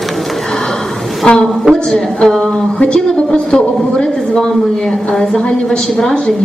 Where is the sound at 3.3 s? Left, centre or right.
Left.